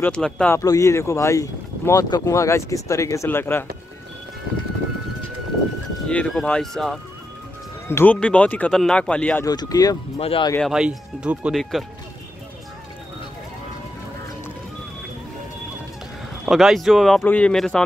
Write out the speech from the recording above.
लगता है। आप लोग ये देखो भाई मौत का कुआं गाइस किस तरीके से लग रहा है। ये देखो भाई साहब धूप भी बहुत ही खतरनाक वाली आज हो चुकी है, मज़ा आ गया भाई धूप को देखकर। और गाइस जो आप लोग ये मेरे सामने।